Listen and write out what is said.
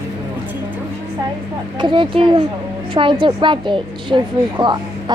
Could I do trains at Redditch if we've got